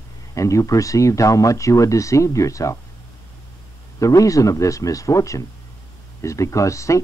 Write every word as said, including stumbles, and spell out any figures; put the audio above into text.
and you perceived how much you had deceived yourself. The reason of this misfortune is because Satan